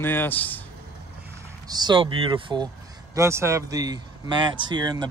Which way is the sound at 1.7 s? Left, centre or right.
Centre.